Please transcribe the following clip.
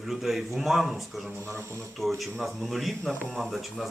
Людей в оману, скажімо, на рахунок того, чи в нас монолітна команда, чи в нас